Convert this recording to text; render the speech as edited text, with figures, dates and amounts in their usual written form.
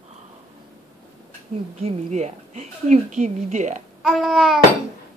You give me that. You give me that.